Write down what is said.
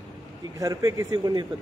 कि घर पे किसी को नहीं पता।